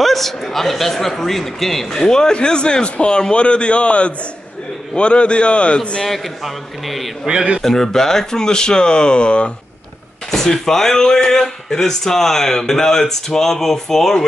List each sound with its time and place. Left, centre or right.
0.0 s speech: centre; by 5.8 s left
6.0 s a man's voice: centre
7.2 s a man's voice: right
7.6 s speech: centre; by 9.5 s left
10.3 s speech: centre